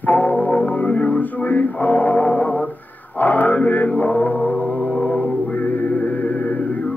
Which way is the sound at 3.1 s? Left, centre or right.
Left.